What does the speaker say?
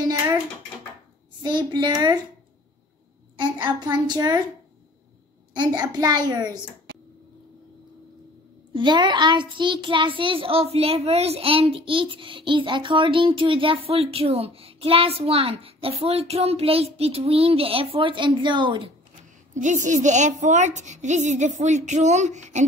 Stapler, and a puncher, and a pliers. There are three classes of levers and it is according to the fulcrum. Class 1, the fulcrum placed between the effort and load. This is the effort, this is the fulcrum, and